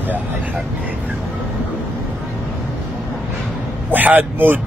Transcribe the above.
Alxaqiiqa waxaad mood.